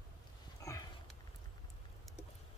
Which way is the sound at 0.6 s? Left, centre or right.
Centre.